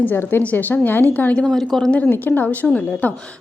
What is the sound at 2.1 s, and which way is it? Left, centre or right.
Speech, left.